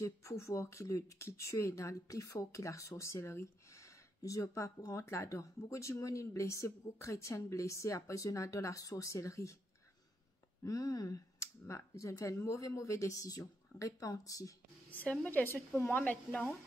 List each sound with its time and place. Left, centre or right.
0.0 s speech: left
10.6 s speech: left
11.3 s speech: left
14.9 s a woman's voice: left